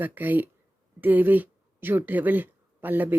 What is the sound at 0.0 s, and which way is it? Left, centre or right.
Speech, right.